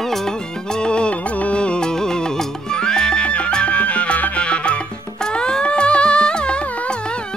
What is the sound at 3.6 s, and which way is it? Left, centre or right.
Music, left.